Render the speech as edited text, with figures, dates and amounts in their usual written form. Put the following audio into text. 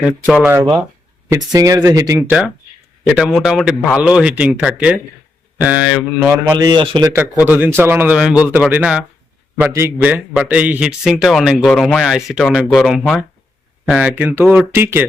চলায় বা হিটসিং এর যে হিটিংটা, এটা মোটামুটি ভালো হিটিং থাকে। নর্মালি আসলে এটা কতদিন চালানো যাবে আমি বলতে পারি না, বা টিকবে। বাট এই হিটসিংটা অনেক গরম হয়, আইসিটা অনেক গরম হয়, কিন্তু টিকে।